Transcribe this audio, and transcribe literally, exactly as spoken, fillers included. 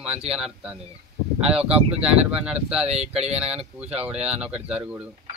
మంచిగా నడుస్తుంది. అది ఒకప్పుడు జాయింటర్ బండి నడిపితే అది ఎక్కడికి పోయినా కానీ కూర్చోవుడు, ఏదన్నా ఒకటి జరుగుడు.